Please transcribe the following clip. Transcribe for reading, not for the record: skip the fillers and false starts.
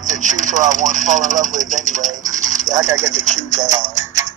To choose who I want to fall in love with anyway. I gotta get to choose at all.